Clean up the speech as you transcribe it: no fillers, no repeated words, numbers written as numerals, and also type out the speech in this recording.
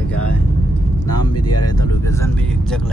क्या है, नाम भी दिया रहता, लोकेशन भी एग्जैक्ट।